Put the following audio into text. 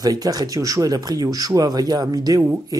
Vaikach et Yoshua, il a pris Yoshua, Vaya Amideu, et